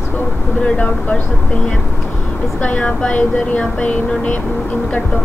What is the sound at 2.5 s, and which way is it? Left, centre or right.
Speech, left.